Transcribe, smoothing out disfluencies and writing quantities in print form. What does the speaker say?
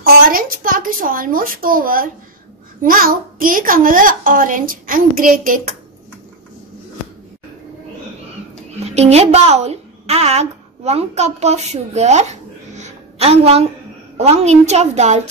Orange pack is almost over. Now take another orange and grate it. In a bowl, add 1 cup of sugar and 1 inch of.